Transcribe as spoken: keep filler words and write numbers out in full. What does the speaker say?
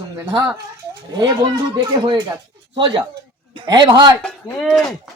শুনবেন। হ্যাঁ, এ বন্ধু দেখে হয়ে গেছে সোজা। এ ভাই।